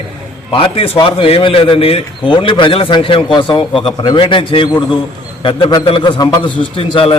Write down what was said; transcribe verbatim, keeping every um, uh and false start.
Party స్వార్థం ఏమీ లేదండి. ఓన్లీ ప్రజల సంక్షేమం కోసం. ఒక ప్రైవేటే చేయకూడదు, పెద్ద పెద్దలకు సంపద సృష్టించాలని.